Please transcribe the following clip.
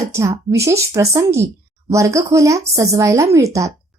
विशेष प्रसंगी वर्गखोल्या सजवायला मिळतात.